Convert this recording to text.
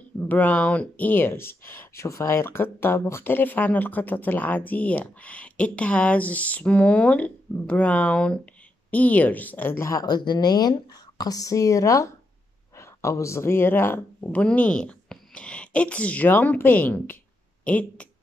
Brown ears. شوف هاي القطة مختلفة عن القطط العادية. It has small brown ears. لها أذنين قصيرة أو صغيرة وبنية. It's jumping. It.